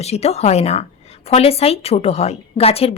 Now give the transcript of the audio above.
হয় না, ফলের সাইজ ছোট হয়, গাছের।